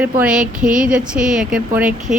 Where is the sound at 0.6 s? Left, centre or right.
Right.